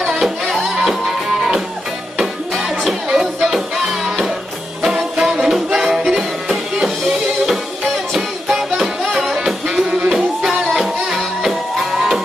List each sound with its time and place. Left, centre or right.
0.0 s music: centre
4.8 s music: centre
9.8 s music: right
10.1 s music: centre